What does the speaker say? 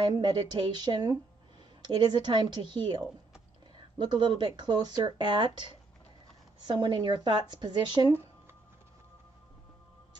Meditation. It is a time to heal. Look a little bit closer at someone in your thoughts position.